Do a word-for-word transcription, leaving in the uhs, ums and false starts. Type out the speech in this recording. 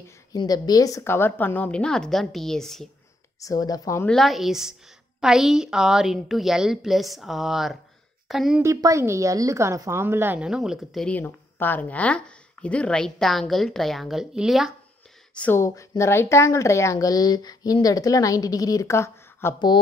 இந்த base cover பண்ணோம் அப்படின்னா அதுதான் T S A. So the formula is pi r into L plus R. கண்டிப்பாக இங்கே எல்லுக்கான ஃபார்முலா என்னன்னு உங்களுக்கு தெரியணும். பாருங்கள், இது right angle triangle இல்லையா? ஸோ இந்த right angle triangle இந்த இடத்துல நைன்டி டிகிரி இருக்கா? அப்போது.